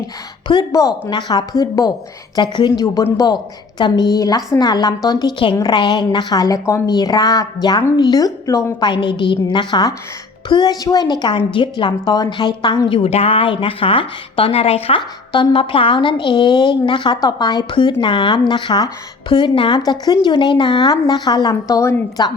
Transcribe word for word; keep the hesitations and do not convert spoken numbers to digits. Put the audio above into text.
พืชบกนะคะ พืชบกจะขึ้นอยู่บนบก จะมีลักษณะลำต้นที่แข็งแรงนะคะ และก็มีรากยั้งลึกลงไปในดินนะคะ เพื่อช่วยในการยึดลำต้นให้ตั้งอยู่ได้นะคะต้นอะไรคะต้นมะพร้าวนั่นเองนะคะ ต่อไปพืชน้ำนะคะ พืชน้ำจะขึ้นอยู่ในน้ำนะคะลำต้นจะ